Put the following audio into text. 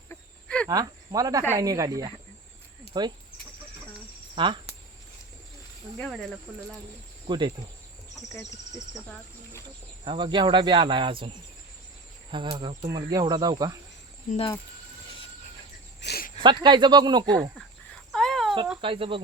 हा, मला ढकलाय निघाली या. होय हा. घेवड्याला फुलं लागले. कुठे ते? ते काय ते दिसतात आतमध्ये. हा बघ, घेवडा बी आलाय अजून. हा का, तुम्हाला घेवडा दाव का? दा. सटकायचं बघ नको, सटकायचं बघ.